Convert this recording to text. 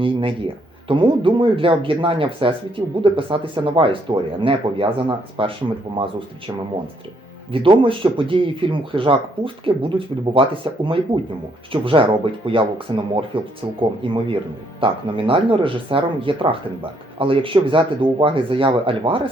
Ній не є. Тому, думаю, для об'єднання всесвітів буде писатися нова історія, не пов'язана з першими двома зустрічами монстрів. Відомо, що події фільму «Хижак. Пустки» будуть відбуватися у майбутньому, що вже робить появу ксеноморфів цілком імовірною. Так, номінально режисером є Трахтенберг, але якщо взяти до уваги заяви Альвареса,